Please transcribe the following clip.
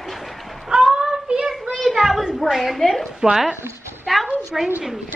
Obviously, that was Brandon. What? That was Brandon.